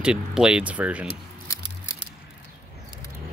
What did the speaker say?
Blades version.